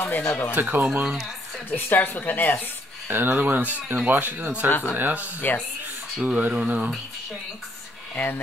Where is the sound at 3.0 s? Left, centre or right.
Right.